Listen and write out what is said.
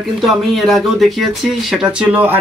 কিন্তু আমি এর আগেও দেখিয়েছি, সেটা ছিল।